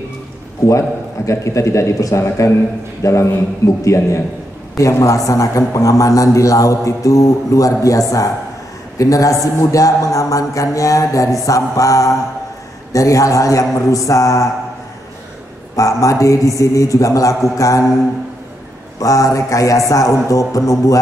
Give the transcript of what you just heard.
Kuat agar kita tidak dipersalahkan dalam pembuktiannya. Yang melaksanakan pengamanan di laut itu luar biasa. Generasi muda mengamankannya dari sampah, dari hal-hal yang merusak. Pak Made di sini juga melakukan rekayasa untuk penumbuhan.